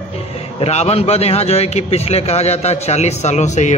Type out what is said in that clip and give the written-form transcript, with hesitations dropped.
रावण वध यहाँ जो है कि पिछले कहा जाता है 40 सालों से ये।